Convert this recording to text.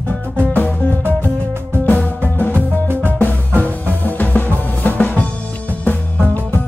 (no speech)